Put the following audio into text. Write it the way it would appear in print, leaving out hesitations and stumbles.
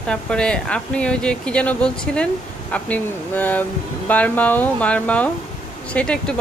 তারপরে আপনি ওই যে কি যেন বলছিলেন, আপনি বার্মাও মারমাও, সেটা একটু।